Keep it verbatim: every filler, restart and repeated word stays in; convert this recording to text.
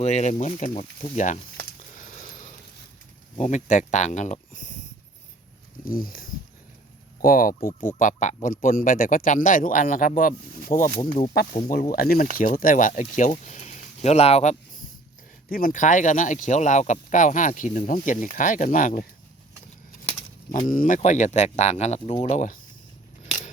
ยอะไรเหมือนกันหมดทุกอย่าง ก็ไม่แตกต่างกันหรอก ก็ปลูกปลูกปะปะปนปนไปแต่ก็จำได้ทุกอันนะครับว่าเพราะว่าผมดูปั๊บผมก็รู้ อันนี้มันเขียวไต้หวันไอ้เขียว เขียวลาวครับ ที่มันคล้ายกันนะไอ้เขียวลาวกับเก้าห้าขีดหนึ่งสองเจ็ดนี่คล้ายกันมากเลย มันไม่ค่อยจะแตกต่างกันหรอกดูแล้วว่ะ